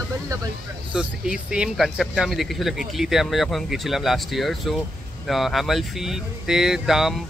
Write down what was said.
Double double price. So এই same কনসেপ্টটা আমি দেখেছিলাম ইটালিতে আমরা যখন গেছিলাম last year. So অ্যামালফিতে দাম